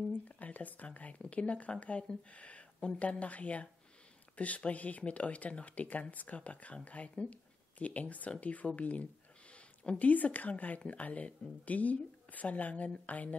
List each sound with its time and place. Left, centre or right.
0.4 s speech: left